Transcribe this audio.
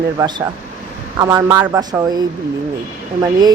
বাসা, আমার মার বাসাও এই বিল্ডিংয়েই, মানে এই।